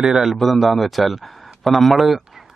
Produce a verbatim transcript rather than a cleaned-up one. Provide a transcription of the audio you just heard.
വലിയൊരു അത്ഭുതം എന്താണെന്ന് വെച്ചാൽ, ഇപ്പം നമ്മൾ